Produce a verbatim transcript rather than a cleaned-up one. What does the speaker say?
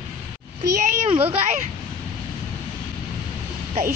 Piye iki mbuka ya? Gak.